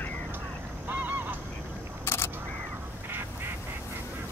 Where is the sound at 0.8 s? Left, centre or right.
Right.